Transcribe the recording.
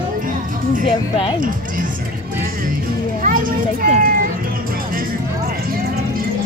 You have fun? Yeah, you like that?